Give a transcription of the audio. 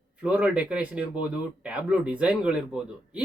Floral decoration ಇರ್ಬೋದು, tableau ಡಿಸೈನ್ಗಳಿರ್ಬೋದು. ಈ